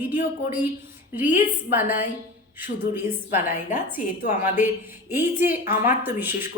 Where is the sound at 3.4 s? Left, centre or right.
Left.